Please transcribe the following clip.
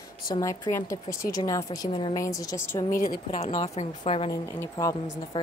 So my preemptive procedure now for human remains is just to immediately put out an offering before I run into any problems in the first.